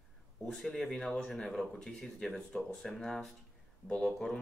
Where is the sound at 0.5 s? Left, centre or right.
Centre.